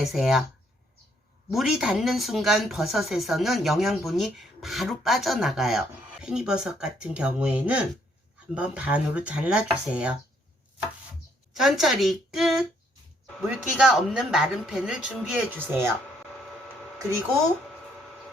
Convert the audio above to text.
세요. 물이 닿는 순간 버섯에서는 영양분이 바로 빠져나가요. 팽이버섯 같은 경우에는 한번 반으로 잘라주세요. 전처리 끝! 물기가 없는 마른 팬을 준비해 주세요. 그리고